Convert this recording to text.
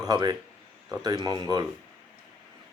হবে ততই মঙ্গল।